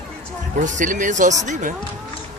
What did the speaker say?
Burası Selim Bey'in sahası değil mi?